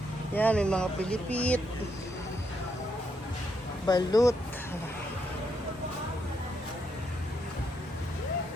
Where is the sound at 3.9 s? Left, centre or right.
Centre.